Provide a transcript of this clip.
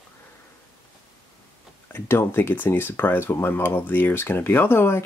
I don't think it's any surprise what my model of the year is going to be, although I